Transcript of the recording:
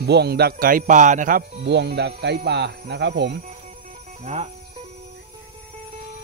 บ่วงดักไก่ป่านะครับบ่วงดักไก่ป่านะครับผม นะ